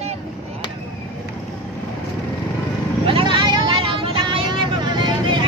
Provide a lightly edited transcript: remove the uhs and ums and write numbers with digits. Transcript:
Walang maingay, walang maingay.